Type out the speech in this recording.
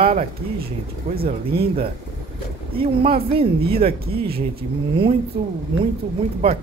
Aqui, gente, coisa linda. E uma avenida aqui, gente, muito, muito, muito bacana.